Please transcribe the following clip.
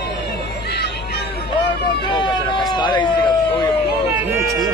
C'è la cascata che si.